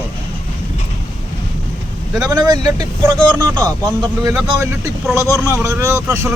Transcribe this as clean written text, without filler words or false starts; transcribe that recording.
ഇതിലെ പിന്നെ വലിയ ടിപ്പറൊക്കെ വരണം കേട്ടോ. 12 വീലൊക്കെ വലിയ ടിപ്പറുകളൊക്കെ വരണം. അവിടെ ഒരു ക്രഷർ.